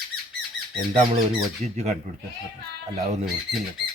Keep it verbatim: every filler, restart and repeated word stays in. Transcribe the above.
എന്താ നമ്മൾ ഒരു വജ്ജിജ്ജ് കണ്ടുപിടിച്ചത്? അല്ലാതെ നിവൃത്തിയില്ല കേട്ടോ.